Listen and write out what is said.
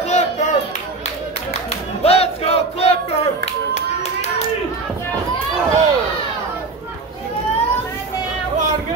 Clipper! Let's go, Clipper! Oh. Come on.